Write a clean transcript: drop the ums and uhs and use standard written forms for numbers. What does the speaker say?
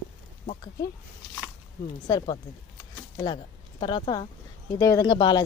మొక్కకి సరిపోతుంది ఇలాగ. తర్వాత ఇదే విధంగా బాలాజీ.